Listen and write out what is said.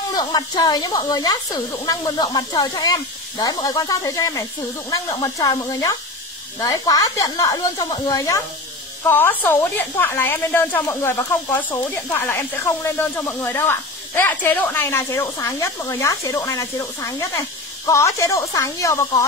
Năng lượng mặt trời nhé mọi người nhá, sử dụng năng lượng mặt trời cho em. Đấy, mọi người quan sát thấy cho em này, sử dụng năng lượng mặt trời mọi người nhá. Đấy, quá tiện lợi luôn cho mọi người nhá. Có số điện thoại là em lên đơn cho mọi người và không có số điện thoại là em sẽ không lên đơn cho mọi người đâu ạ. Đây ạ, chế độ này là chế độ sáng nhất mọi người nhá, chế độ này là chế độ sáng nhất này. Có chế độ sáng nhiều và có.